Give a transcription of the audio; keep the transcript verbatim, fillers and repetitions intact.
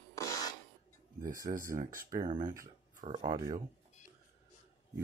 This is an experiment for audio.